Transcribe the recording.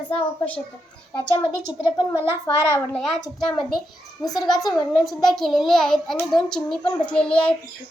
असा ऑफर येतो. याच्यामध्ये चित्र पण मला फार आवडलं. या चित्रामध्ये निसर्गाचं वर्णन सुद्धा केलेले आहेत आणि दोन चिमणी पण बसलेली आहेत.